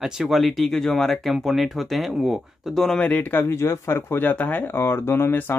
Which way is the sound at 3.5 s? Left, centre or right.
Left.